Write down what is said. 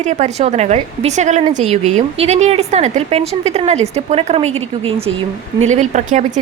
പരിശോധനകൾ വിശകലനം ചെയ്യുകയും ഇതിന്റെ അടിസ്ഥാനത്തിൽ പെൻഷൻ വിതരണ ലിസ്റ്റ് പുനഃക്രമീകരിക്കുകയും ചെയ്യും. നിലവിൽ പ്രഖ്യാപിച്ച